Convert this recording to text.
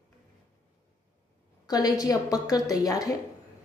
कलेजी अब पककर तैयार है।